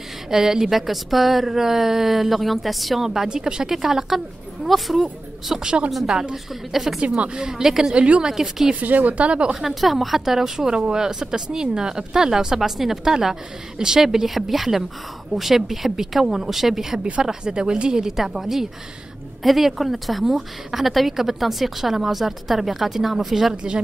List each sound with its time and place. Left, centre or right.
0.3 s a woman's voice: centre
3.3 s a woman's voice: right; by 5.0 s centre
5.5 s a woman's voice: centre
6.3 s a woman's voice: centre
7.3 s speech: centre
7.9 s a woman's voice: right
8.3 s speech: centre
8.7 s speech: right
9.6 s a woman's voice: centre
18.1 s a woman's voice: centre
23.5 s a woman's voice: right